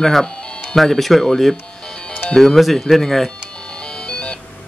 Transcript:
นะครับ น่าจะไปช่วยโอลิฟ ลืมแล้วสิ เล่นยังไง